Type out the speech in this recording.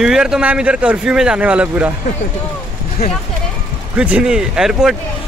New year तो ma'am इधर curfew में जाने वाला पूरा। क्या करें? कुछ नहीं, एयरपोर्ट।